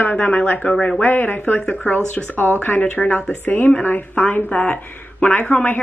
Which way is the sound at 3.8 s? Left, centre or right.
Left.